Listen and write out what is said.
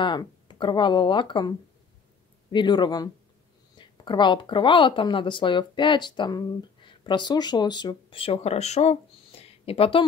Покрывала лаком велюровым. Покрывала-покрывала, там надо слоев 5, там просушила, все хорошо. И потом